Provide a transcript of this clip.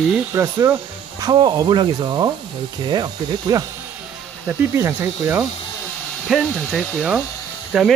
플러스 power up을 하기 위해서 이렇게 업그레이드 했고요. 자, 삐삐 장착했고요. 팬 장착했고요. 그 다음에